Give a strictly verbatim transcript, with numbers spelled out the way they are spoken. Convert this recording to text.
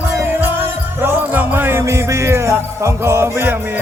เพราะว่าไม่มีเบี้ยต้องขอเบี้ยเมีย